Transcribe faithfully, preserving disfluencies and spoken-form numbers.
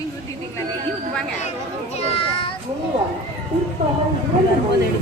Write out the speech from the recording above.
ஊத்திட்டீங்களா? நெய் ஊற்றுவாங்க. நேரம் பிற்பகல் இரண்டு மணி.